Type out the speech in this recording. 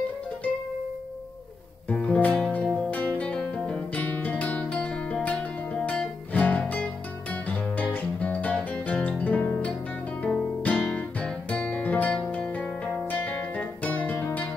(no speech)